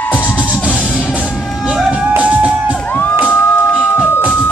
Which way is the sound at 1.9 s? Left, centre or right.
Right.